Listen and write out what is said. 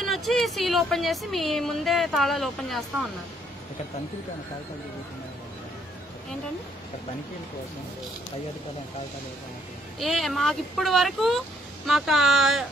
వచ్చి seal open చేసి మీ ముందే తాళాలు ఓపెన్ చేస్తా ఉన్నారు. ఇక్కడ తనిఖీలు కాగితాలు తిరుగుతున్నారు. ఏంటండి? ఇక్కడ తనిఖీల కోసం పై అధికారులు కాగితాలు మాకు ఇప్పుడు వరకు మాకు.